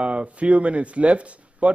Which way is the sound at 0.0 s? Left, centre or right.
Right.